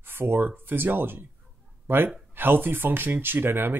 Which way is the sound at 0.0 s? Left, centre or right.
Right.